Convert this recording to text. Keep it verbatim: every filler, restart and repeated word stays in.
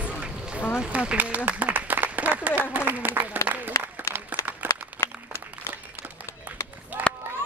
Well, that's not the way, not the way I wanted him to get on base.